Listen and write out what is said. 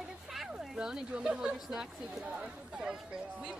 Ronan, do you want me to hold your snack so you can?